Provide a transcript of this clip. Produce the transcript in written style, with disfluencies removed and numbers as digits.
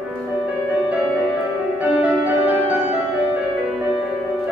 (no speech)